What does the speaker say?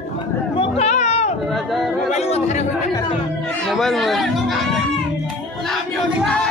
Mobile.